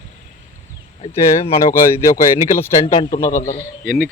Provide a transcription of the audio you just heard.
అయితే మన ఇది ఒక ఎన్నికల స్టంట్ అంటున్నారు అందరూ.